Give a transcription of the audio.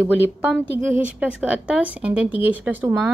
Dia boleh pump 3H+ ke atas and then 3H+ tu.